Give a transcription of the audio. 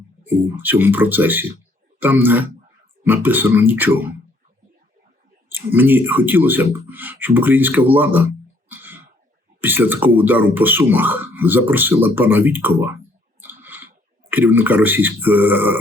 У цьому процесі. Там не написано нічого. Мені хотілося б, щоб українська влада після такого удару по Сумах запросила пана Вітькова, керівника російської.